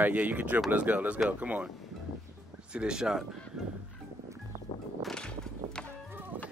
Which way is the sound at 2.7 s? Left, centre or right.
Centre.